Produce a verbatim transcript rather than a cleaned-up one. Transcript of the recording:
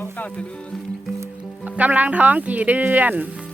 ก้าวเจริญ กำลังท้องกี่เดือน